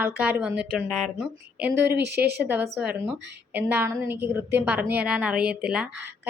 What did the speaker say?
ആൾക്കാർ വന്നിട്ടുണ്ടായിരുന്നു. എന്തോ ഒരു വിശേഷ ദിവസമായിരുന്നു. എന്താണെന്ന് എനിക്ക് കൃത്യം പറഞ്ഞു തരാൻ അറിയത്തില്ല.